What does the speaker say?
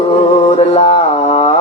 লা।